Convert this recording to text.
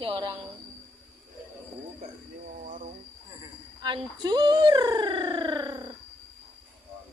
Orang Buka ini warung. Hancur.